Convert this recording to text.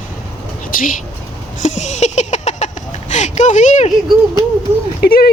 Three. Come here. Go, go, go. Hindi.